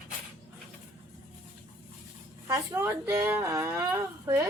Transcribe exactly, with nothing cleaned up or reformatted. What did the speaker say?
হাঁসের মধ্যে হয়ে।